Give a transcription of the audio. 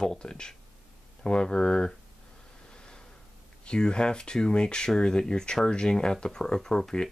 Voltage. However, you have to make sure that you're charging at the appropriate